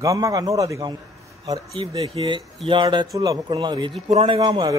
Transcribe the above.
Gamma का Nora दिखाऊं। और ईब देखिए यार्ड है, चूल्हा फूकण लग रही है जी, पुराने गांव होया।